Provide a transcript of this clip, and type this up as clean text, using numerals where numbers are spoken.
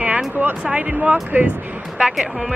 Can go outside and walk, because back at home